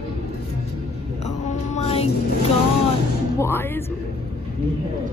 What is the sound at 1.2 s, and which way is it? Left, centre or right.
Music, left.